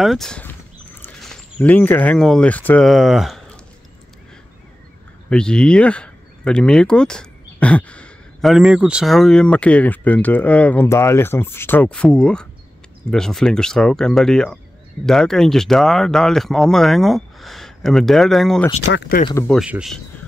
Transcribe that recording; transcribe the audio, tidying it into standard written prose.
Uit. Linkerhengel ligt een beetje hier, bij die meerkoet. Nou, die meerkoet zijn goede markeringspunten, want daar ligt een strook voer. Best een flinke strook. En bij die duikeendjes daar, daar ligt mijn andere hengel. En mijn derde hengel ligt strak tegen de bosjes.